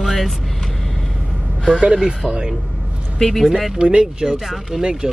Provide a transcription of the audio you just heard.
Was. We're gonna be fine. Baby's head. We make jokes.